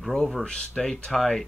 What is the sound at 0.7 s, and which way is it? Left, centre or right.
Speech, centre.